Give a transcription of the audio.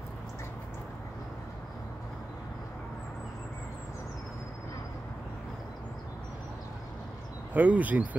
Posing for